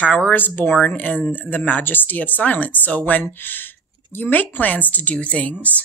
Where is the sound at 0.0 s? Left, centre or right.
Left.